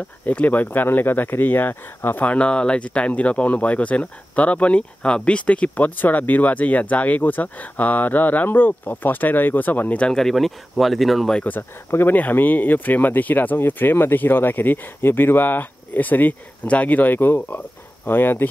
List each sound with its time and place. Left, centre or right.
0.2 s speech: left
2.2 s speech: centre
10.1 s speech: centre
11.9 s speech: left